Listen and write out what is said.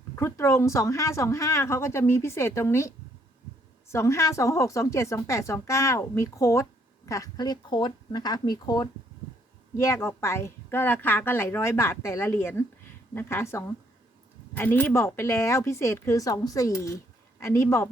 ครุฑตรง2525เขาก็จะมีพิเศษตรงนี้25 26 27 28 29มีโค้ดค่ะเขาเรียกโค้ดนะคะ มีโค้ด แยกออกไป ก็ราคาก็หลายร้อยบาทแต่ละเหรียญนะคะสอง อันนี้บอกไปแล้วพิเศษคือ24อันนี้บอก